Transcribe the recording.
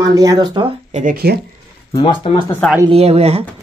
लिए हैं दोस्तों, ये देखिए मस्त मस्त साड़ी लिए हुए हैं।